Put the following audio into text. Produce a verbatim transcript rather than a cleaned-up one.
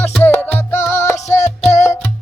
আকাশের আকাশেতে।